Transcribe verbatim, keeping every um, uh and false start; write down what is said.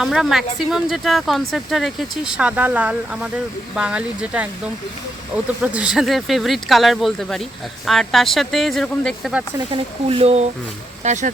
আমরা ম্যাক্সিমাম যেটা কনসেপ্টটা রেখেছি সাদা লাল, আমাদের বাঙালির যেটা একদম ওতপ্রোতের সাথে ফেভারিট কালার বলতে পারি। আর তার সাথে যেরকম দেখতে পাচ্ছেন এখানে কুলো, তার সাথে।